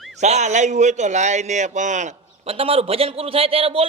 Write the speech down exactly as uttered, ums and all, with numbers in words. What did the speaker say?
સા લાવ્યું હોય તો લાય ને પણ. પણ તમારું ભજન પૂરું થાય ત્યારે બોલ.